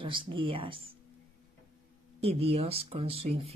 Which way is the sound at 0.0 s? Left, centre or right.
Centre.